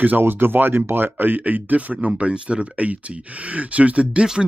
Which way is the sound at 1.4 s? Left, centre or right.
Right.